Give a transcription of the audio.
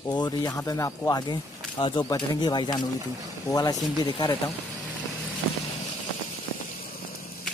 और यहाँ पे मैं आपको आगे जो बजरंगी भाईजान हुई थी वो वाला सीन भी दिखा रहता हूँ।